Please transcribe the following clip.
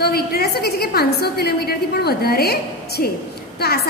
તો વિક્ટોરિયા શું કહે છે કે 500 કિલોમીટરથી પણ વધારે છે. તો આશા.